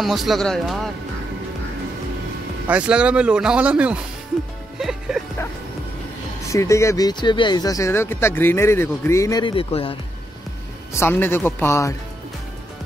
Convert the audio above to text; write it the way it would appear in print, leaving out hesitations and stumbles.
मस्त लग रहा है यार, ऐसा लग रहा है मैं लोनावाला में हूँ। सिटी के बीच में भी ऐसा से देखो कितना ग्रीनरी देखो, ग्रीनरी देखो यार, सामने देखो पहाड़।